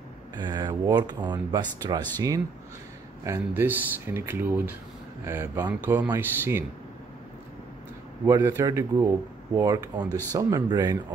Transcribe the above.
Work on bacitracin, and this include vancomycin, where the third group work on the cell membrane.